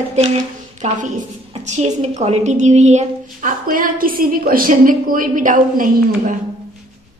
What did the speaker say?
सकते हैं। काफ़ी अच्छी इसमें क्वालिटी दी हुई है। आपको यहाँ किसी भी क्वेश्चन में कोई भी डाउट नहीं होगा।